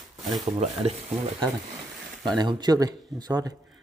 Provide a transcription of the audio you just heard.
Ở đây có một loại, ở đây có một loại khác này. Loại này hôm trước đây, em sót đây.